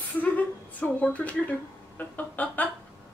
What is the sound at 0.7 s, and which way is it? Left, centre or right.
A woman's voice, centre.